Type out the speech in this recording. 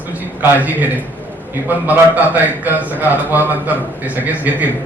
वस्तूची काळजी घेणे ही पण मला वाटतं आता इतकं सगळं अनुभवानंतर ते सगळेच घेतील.